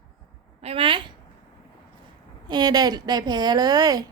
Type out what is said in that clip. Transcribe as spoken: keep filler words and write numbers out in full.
ไปไหม เอ้ได้ได้แผลเลย